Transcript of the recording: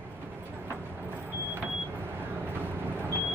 (no speech)